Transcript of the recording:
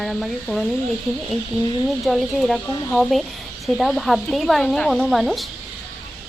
আরামবাগে কোনোদিন দেখিনি। এই 3 দিনের জলে যে এরকম হবে সেটাও ভাবতেই পারেনি কোনো মানুষ।